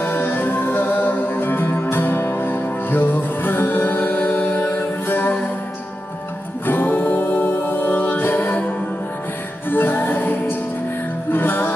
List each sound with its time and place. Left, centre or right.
0.0 s music: left
6.6 s music: left
9.7 s music: left